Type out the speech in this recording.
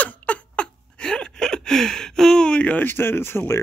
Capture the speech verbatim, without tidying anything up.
Oh my gosh, that is hilarious.